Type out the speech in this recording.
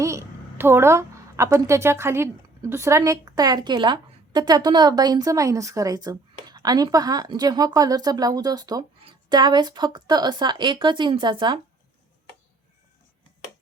थोडं आपण त्याच्या खाली दुसरा नेक तयार केला तर त्यातून अर्धा इंच मायनस करायचं. आणि पहा, जेव्हा कॉलरचा ब्लाऊज असतो त्यावेळेस फक्त असा एकच इंचाचा.